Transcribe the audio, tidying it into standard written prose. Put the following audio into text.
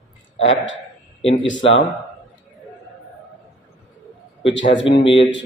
Act in Islam, which has been made